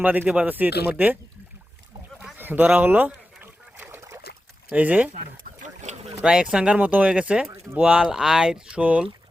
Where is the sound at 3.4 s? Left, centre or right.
Right.